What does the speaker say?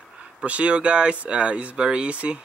Procedure, guys, is very easy.